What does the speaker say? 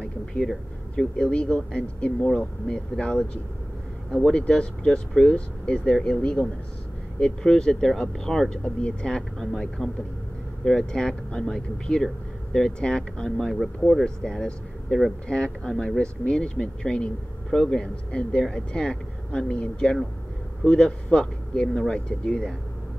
Computer through illegal and immoral methodology. And what it does just proves is their illegalness. It proves that they're a part of the attack on my company, their attack on my computer, their attack on my reporter status, their attack on my risk management training programs, and their attack on me in general. Who the fuck gave them the right to do that?